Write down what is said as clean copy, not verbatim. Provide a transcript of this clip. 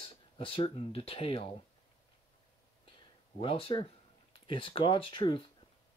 A certain detail. Well, sir, it's God's truth.